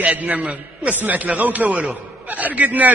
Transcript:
عندنا ما سمعت لا غوت لا والو. رقدنا.